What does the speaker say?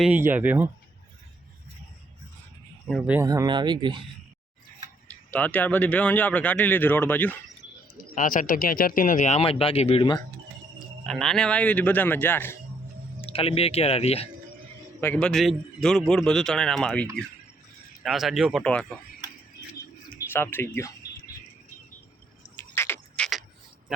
બેસી ગયા ભેહું, ભેં સામે આવી ગઈ. તો અત્યારે બધી ભેહું જો આપણે કાઢી લીધી રોડ બાજુ. આ સાઈડ તો ક્યાંય ચરતી નથી, આમાં જ ભાગી બીડમાં. આ નાને વાવી હતી બધામાં જાર, ખાલી બે ક્યારા રહ્યા, બાકી બધી ધૂળ બૂળ બધું તણાઈને આમાં આવી ગયું. આ સાઈડ જો પટો આખો સાફ થઈ ગયો.